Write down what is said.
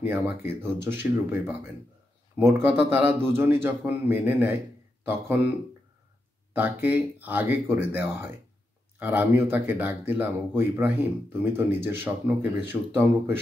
আমাকে ধৈর্যশীল রূপে পাবেন। মোট কথা, তারা দুজনই যখন মেনে নেয় তখন তাকে আগে করে দেওয়া হয়। আর আমিও তাকে ডাক দিলাম, ওগো ইব্রাহিম, তুমি তো নিজের স্বপ্নকে বেশ উত্তম রূপে।